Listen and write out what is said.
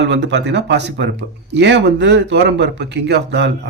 வந்து பார்த்தீங்கன்னா பாசிப்பருப்பு. ஏன் வந்து துவரம்பருப்பு கிங் ஆஃப் தால்?